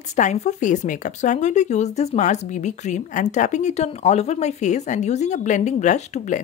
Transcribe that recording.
It's time for face makeup. So I'm going to use this Mars BB cream and tapping it on all over my face and using a blending brush to blend.